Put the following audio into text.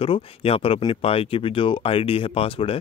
करो। यहाँ पर अपनी पाई की भी जो आईडी है, पासवर्ड है।